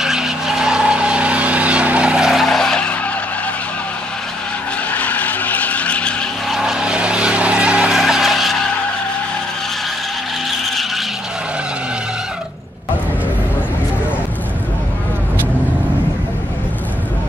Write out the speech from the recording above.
(no speech)